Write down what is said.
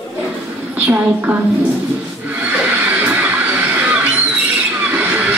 Чайка.